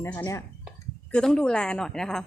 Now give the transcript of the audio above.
นะคะเนี่ย คือต้องดูแลหน่อยนะคะ